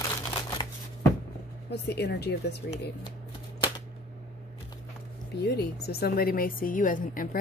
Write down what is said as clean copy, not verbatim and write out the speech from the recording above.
What's the energy of this reading? Beauty. So somebody may see you as an empress.